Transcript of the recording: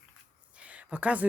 Показую.